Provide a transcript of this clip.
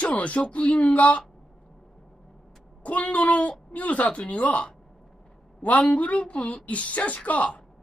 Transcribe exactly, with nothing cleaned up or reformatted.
所の職員が今度の入札にはワングループ一社しか。